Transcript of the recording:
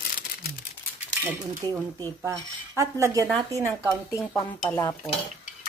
Nag-unti-unti pa. At lagyan natin ng kaunting pampalapot.